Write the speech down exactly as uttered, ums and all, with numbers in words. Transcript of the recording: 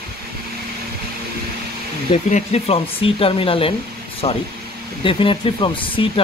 Definitely from C terminal end, sorry, definitely from C.